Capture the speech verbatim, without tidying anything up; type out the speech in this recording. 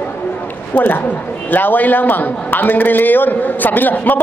Wala. Laway lamang. Aming relihiyon. Sabi nila,